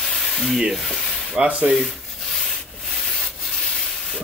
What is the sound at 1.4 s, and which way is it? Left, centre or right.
Speech, right.